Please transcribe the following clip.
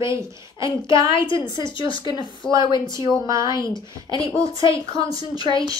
be. And guidance is just going to flow into your mind, and it will take concentration.